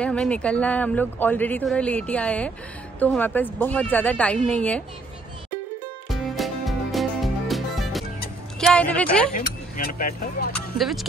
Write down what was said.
हमें निकलना है, हम लोग ऑलरेडी थोड़ा लेट ही आए हैं तो हमारे पास बहुत ज़्यादा टाइम नहीं है। क्या है दिविज? दिविज?